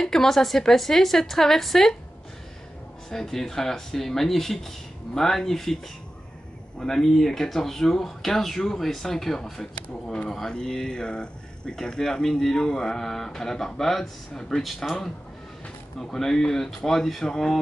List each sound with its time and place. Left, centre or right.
0.0 s speech: centre
3.1 s speech: centre
6.8 s speech: centre
10.5 s speech: centre
16.0 s speech: centre